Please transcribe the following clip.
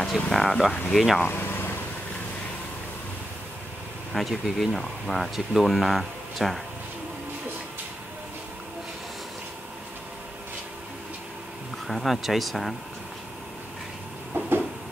Chiếc đoàn ghế nhỏ, hai chiếc ghế nhỏ và chiếc đôn trà khá là cháy sáng.